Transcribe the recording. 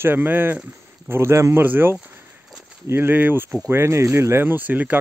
Речеме вроден мързел или успокоение, или леност, или